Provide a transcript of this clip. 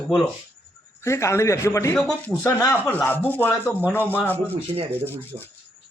બોલો. એ કાલની વેક્સિન પટી. એ તો કોઈ પૂછે ના, આપણે લાવવું પડે તો મનોમન આપણે પૂછીને દે તો પૂછજો.